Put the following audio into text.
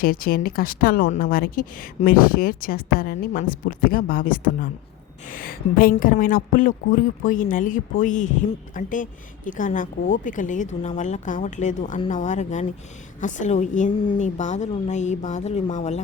Share చేయండి. కష్టాల్లో ఉన్న వారికి మీరు షేర్ చేస్తారని మనస్ఫూర్తిగా భావిస్తున్నాను. భయంకరమైన అప్పుల్లో కూరిగిపోయి నలిగిపోయి అంటే ఇక నాకు ఓపిక లేదు, నా వల్ల కావట్లేదు అన్నవారు కానీ అసలు ఎన్ని బాధలు ఉన్నాయి, ఈ బాధలు మా వల్ల.